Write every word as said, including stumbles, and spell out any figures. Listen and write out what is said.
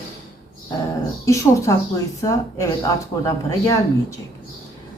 E, iş ortaklığıysa evet, artık oradan para gelmeyecek.